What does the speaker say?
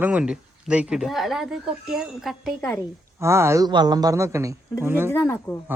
കൊണ്ട് ഇതായിക്കിട്ട. അത് കൊട്ടിയ കട്ടയിക്കാരേ. ആ, അത് വെള്ളം പറന്ന് വെക്കണേ. നന്നാക്കോ?